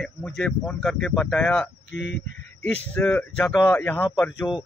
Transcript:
मुझे फ़ोन करके बताया कि इस जगह यहाँ पर जो।